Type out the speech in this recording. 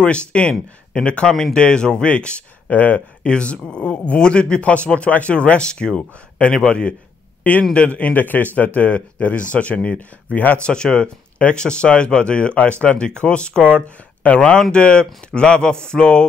Tourists in the coming days or weeks, would it be possible to actually rescue anybody in the case that there is such a need? We had such a exercise by the Icelandic Coast Guard around the lava flow.